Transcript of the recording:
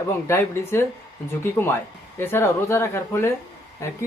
এবং ডায়াবেটিসের ঝুঁকি কমায়। এছাড়াও রোজা রাখার ফলে।